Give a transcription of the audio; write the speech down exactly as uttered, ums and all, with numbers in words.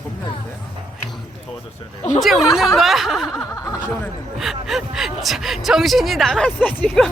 더워졌어요, 내가. 이제 우는 거야? 시원했는데. 정신이 나갔어 지금.